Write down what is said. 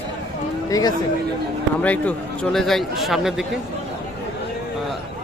ঠিক আছে, আমরা একটু চলে যাই সামনের দিকে।